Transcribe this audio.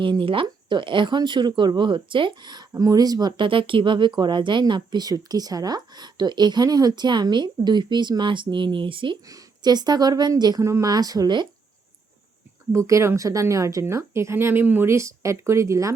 নিয়ে নিলাম। তো এখন শুরু করব হচ্ছে মরিচ ভর্তাটা কিভাবে করা যায় নাপ্পি শুটকি ছাড়া। তো এখানে হচ্ছে আমি 2 পিস মাছ নিয়ে নিয়েছি। চেষ্টা করবেন যে কোনো মাছ হলে বুকের অংশটা নেওয়ার জন্য। এখানে আমি মরিচ অ্যাড করে দিলাম।